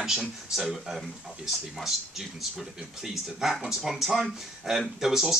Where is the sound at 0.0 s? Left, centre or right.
Centre.